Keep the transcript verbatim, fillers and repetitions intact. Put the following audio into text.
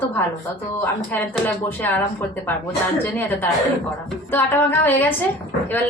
ভালো, তত আমি ফ্যানের তলায় বসে আরাম করতে পারবো, তার জন্যই এত তাড়াতাড়ি করা। তো আটা মাখা হয়ে গেছে, এবার।